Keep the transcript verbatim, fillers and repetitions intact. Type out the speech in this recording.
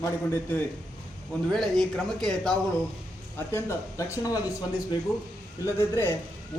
ಮಾಡಿಕೊಂಡಿರ್ತೇವೆ. ಒಂದು ವೇಳೆ ಈ ಕ್ರಮಕ್ಕೆ ತಾವುಗಳು ಅತ್ಯಂತ ತಕ್ಷಣವಾಗಿ ಸ್ಪಂದಿಸಬೇಕು. ಇಲ್ಲದಿದ್ದರೆ.